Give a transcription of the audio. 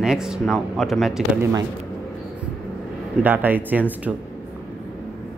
Next. Now automatically my data is changed to.